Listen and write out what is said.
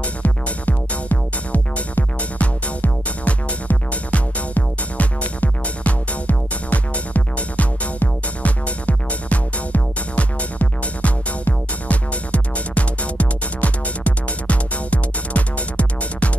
(no speech)